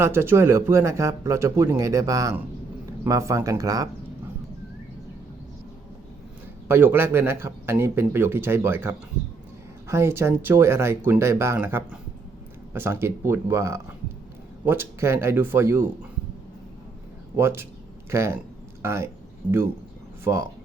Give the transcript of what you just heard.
เราจะช่วยเหลือเพื่อนนะครับ เราจะพูดยังไงได้บ้าง มาฟังกันครับ ประโยคแรกเลยนะครับ อันนี้เป็นประโยคที่ใช้บ่อยครับ ให้ฉันช่วยอะไรคุณได้บ้างนะครับ ภาษาอังกฤษพูดว่า What can I do for you? What can I do for